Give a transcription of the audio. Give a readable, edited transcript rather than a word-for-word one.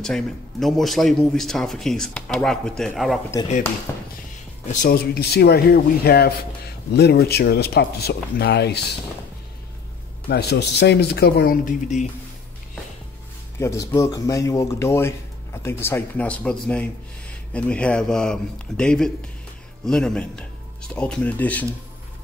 Entertainment. No more slave movies, time for kings. I rock with that. I rock with that heavy. And so as we can see right here, we have literature. Let's pop this up. Nice. Nice. So it's the same as the cover on the DVD. You got this book, Manuel Godoy. I think that's how you pronounce the brother's name. And we have David Letterman. It's the Ultimate Edition.